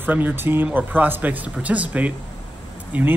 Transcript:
From your team or prospects to participate, you need